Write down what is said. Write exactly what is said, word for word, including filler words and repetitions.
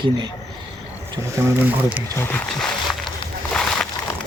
কি নেই। চলো ক্যামেরাম্যান ঘরে থেকে চলো দেখছি।